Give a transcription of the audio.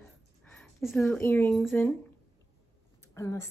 His little earrings in. Unless